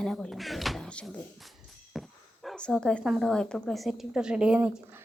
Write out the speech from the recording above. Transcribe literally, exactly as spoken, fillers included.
കൊല്ലും, ആവശ്യം പോയി. സോ ഗൈസ്, നമ്മുടെ wiper play set ഇവിടെ റെഡിയായി നിൽക്കുന്നു.